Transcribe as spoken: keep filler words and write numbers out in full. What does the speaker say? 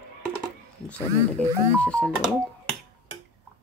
So, nilagay ko na siya sa loob.